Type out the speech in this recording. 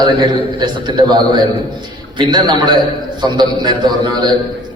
അതിന്റെ ഒരു രസത്തിന്റെ ഭാഗമായിരുന്നു. പിന്നെ നമ്മുടെ സ്വന്തം നേരത്തെ പറഞ്ഞ പോലെ.